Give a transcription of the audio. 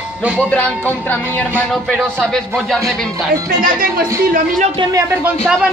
No podrán contra mi hermano, pero sabes, voy a reventar. Espera, tengo estilo, a mí lo que me avergonzaba.